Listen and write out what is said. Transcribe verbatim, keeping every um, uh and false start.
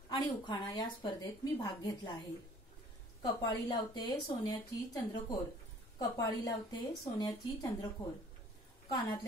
आणि उखाणा या स्पर्धेत मी भाग घेतला आहे. कपाळी लावते सोन्याची चंद्रकोर, कपाळी लावते सोन्याची चंद्रकोर, कानातल्या.